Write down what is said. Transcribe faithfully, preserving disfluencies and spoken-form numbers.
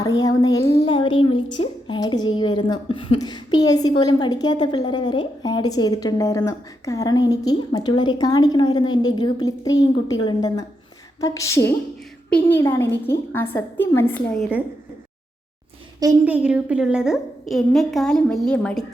അറിയാവുന്ന എല്ലാവരെയും വിളിച്ച് ആഡ് ചെയ്യുമായിരുന്നു. P S C പോലും പഠിക്കാത്ത പിള്ളേരെ വരെ ആഡ് ചെയ്തിട്ടുണ്ടായിരുന്നു. കാരണം എനിക്ക് മറ്റുള്ളവരെ കാണിക്കണമായിരുന്നു എന്റെ ഗ്രൂപ്പിൽ ഇത്രയും കുട്ടികളുണ്ടെന്ന്. പക്ഷേ പിന്നീടാണ് എനിക്ക് ആ സത്യം മനസ്സിലായത്. എന്റെ ഗ്രൂപ്പിലുള്ളത് എന്നെക്കാളും വലിയ മടി.